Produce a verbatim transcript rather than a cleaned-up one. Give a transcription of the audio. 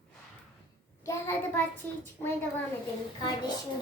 Gel hadi bahçeye çıkmaya devam edelim. Kardeşim.